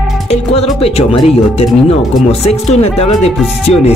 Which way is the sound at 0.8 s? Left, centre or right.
Left.